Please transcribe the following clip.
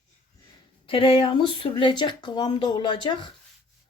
Tereyağımız sürülecek kıvamda olacak.